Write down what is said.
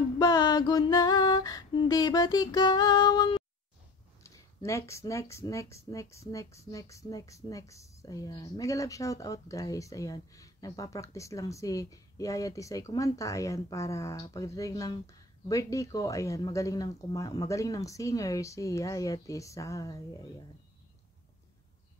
Nagbago na, di ba't ikaw ang... Next, next, next, next, next, next, next, next. Ayan. Mega love shout out, guys. Ayan. Nagpa-practice lang si Yaya Tisay kumanta. Ayan. Para pagdating ng birthday ko, ayan, magaling ng singer si Yaya Tisay. Ayan.